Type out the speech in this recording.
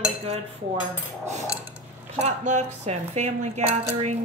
Really good for potlucks and family gatherings.